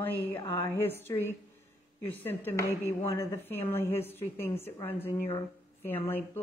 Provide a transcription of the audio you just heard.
History. Your symptom may be one of the family history things that runs in your family.